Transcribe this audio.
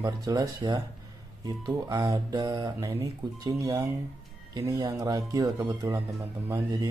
Jelas ya, itu ada. Nah, ini kucing yang ini yang ragil kebetulan teman-teman. Jadi